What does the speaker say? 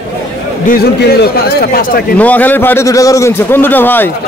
দুইজন কিনলো, পাঁচটা কিনলো। নোয়াখালীর পার্টি দুটা গরু কিনছে। কোন দুটা ভাই?